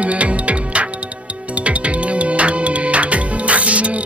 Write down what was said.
Milk in the morning.